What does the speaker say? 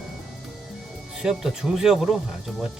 수엽도 중수엽으로 아주